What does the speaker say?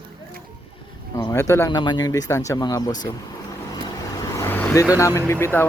Oh, ito lang naman yung distansya, mga boss. Oh. Dito namin bibitawan.